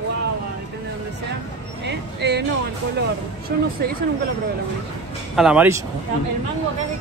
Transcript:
Guava, depende de donde sea. ¿Eh? No, el color. Yo no sé, eso nunca lo probé, el amarillo. Al amarillo. El mango acá es de